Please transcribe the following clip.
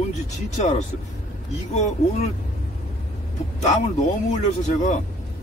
뭔지 진짜 알았어요. 이거 오늘 땀을 너무 흘려서 제가.